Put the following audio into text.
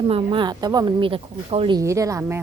มาม่าแต่ว่ามันมีแต่ของเกาหลีด้วยล่ะแม่